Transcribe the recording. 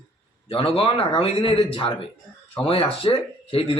জনগণ আগামী দিনে এদের ঝাড়বে, সময় আসছে সেই দিনে।